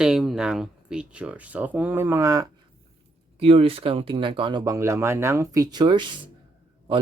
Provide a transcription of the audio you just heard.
Same ng features. So, kung may mga curious kayong tingnan kung ano bang laman ng features.